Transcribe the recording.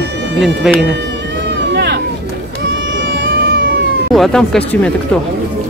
Глинтвейны. О, а там в костюме это кто?